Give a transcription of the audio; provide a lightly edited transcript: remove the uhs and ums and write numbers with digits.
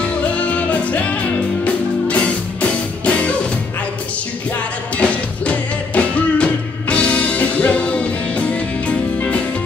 Over town. I guess you gotta put your flat foot on the ground.